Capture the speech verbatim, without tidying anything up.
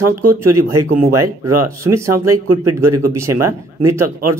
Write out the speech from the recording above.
साउदको चोरी भएको मोबाइल र सुमित साउदलाई कुटपिट गरेको विषयमा मृतक अर्जुन।